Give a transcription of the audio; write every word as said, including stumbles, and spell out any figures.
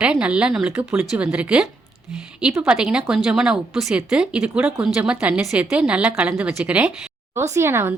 நல்லா நம்மளுக்கு புளிச்சு வந்திருக்கு. இப்போ பார்த்தீங்கன்னா கொஞ்சமாக நான் உப்பு சேர்த்து இது கூட கொஞ்சமாக தண்ணி சேர்த்து நல்லா கலந்து வச்சுக்கிறேன். தோசையை நான் வந்து.